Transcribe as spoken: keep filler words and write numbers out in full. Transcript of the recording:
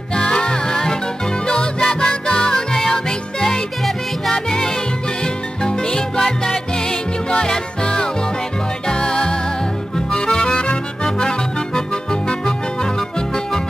Nos abandona, eu bem sei perfeitamente, me corta ardente o coração ao recordar.